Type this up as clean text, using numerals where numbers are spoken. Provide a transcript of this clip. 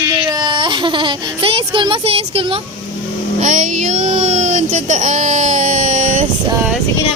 Saan yung school mo? Saan yung school mo? Ayun, sa taas. Ah, sige na.